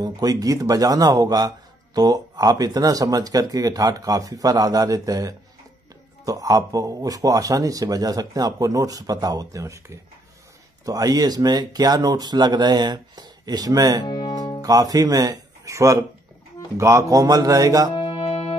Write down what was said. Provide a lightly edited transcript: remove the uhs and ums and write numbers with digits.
कोई गीत बजाना होगा तो आप इतना समझ करके कि ठाट काफ़ी पर आधारित है तो आप उसको आसानी से बजा सकते हैं, आपको नोट्स पता होते हैं उसके। तो आइए इसमें क्या नोट्स लग रहे हैं। इसमें काफ़ी में स्वर गा कोमल रहेगा।